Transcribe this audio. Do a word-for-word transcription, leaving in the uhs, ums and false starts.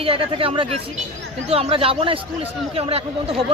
জায়গা থেকে আমরা গেছি, কিন্তু আমরা যাবো না স্কুল, স্কুলমুখী আমরা এখন পর্যন্ত হবো।